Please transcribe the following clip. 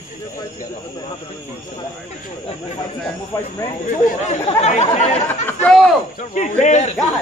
Let's go! God.